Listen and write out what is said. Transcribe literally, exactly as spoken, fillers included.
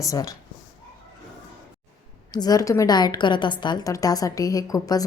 गॅसवर. जर तुम्ही डाएट करत असाल तर त्यासाठी हे खूपच.